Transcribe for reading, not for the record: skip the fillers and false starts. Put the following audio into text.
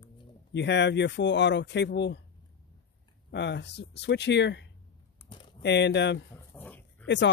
You have your full auto capable switch here, and it's all.